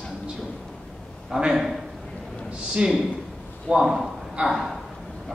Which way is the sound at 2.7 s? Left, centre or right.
Centre.